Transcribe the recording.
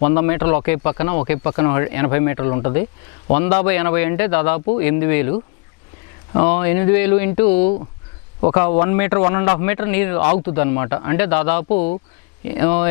100 మీటర్లు ఒకే పక్కన, ఒకే పక్కన 80 మీటర్లు ఉంటుంది. 100 బై 80 అంటే దాదాపు 8,000. 8,000 ఇంటూ ఒక 1 మీటర్ 1.5 మీటర్ నీరు ఆగుతుంది అనమాట. అంటే దాదాపు